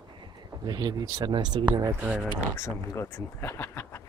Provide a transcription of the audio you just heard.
2014 година, ето е колко съм готин.